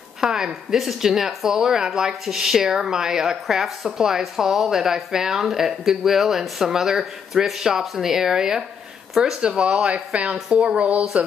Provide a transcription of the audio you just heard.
Hi, this is Jeanette Fuller, and I'd like to share my craft supplies haul that I found at Goodwill and some other thrift shops in the area. First of all, I found 4 rolls of